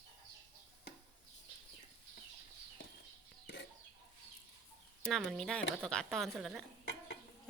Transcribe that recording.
น้ำมันมีได้บ่ ตัวก็เอาตอนซะแล้วนะ